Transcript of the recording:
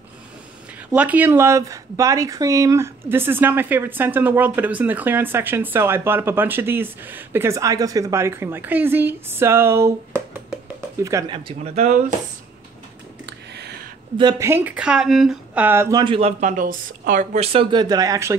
Lucky in Love body cream. This is not my favorite scent in the world, but it was in the clearance section, so I bought up a bunch of these because I go through the body cream like crazy. So we've got an empty one of those. The pink cotton Laundry Love bundles were so good that I actually